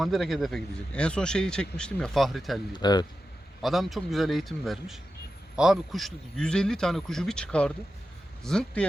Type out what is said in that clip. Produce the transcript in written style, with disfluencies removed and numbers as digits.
Direkt hedefe gidecek. En son şeyi çekmiştim ya, Fahri Telli. Evet. Adam çok güzel eğitim vermiş. Abi kuş 150 tane kuşu bir çıkardı. Zınk diye.